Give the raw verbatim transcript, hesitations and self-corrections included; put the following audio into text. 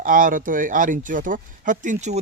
ಆರು ಅಥವಾ ಆರು ಇಂಚು ಅಥವಾ ಹತ್ತು ಇಂಚು.